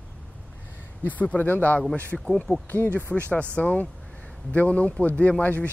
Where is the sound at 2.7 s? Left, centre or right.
Left.